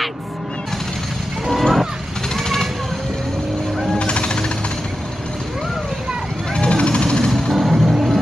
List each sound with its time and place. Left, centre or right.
1.5 s children playing: centre
2.3 s vehicle: centre
4.0 s jackhammer: left
6.5 s vehicle: left
7.2 s music: centre
7.5 s music: centre